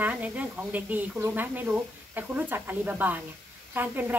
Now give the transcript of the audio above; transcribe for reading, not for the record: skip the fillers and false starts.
ในเรื่องของเด็กดีคุณรู้ไหมไม่รู้ แต่คุณรู้จักอาลีบาบาไงการเป็นแ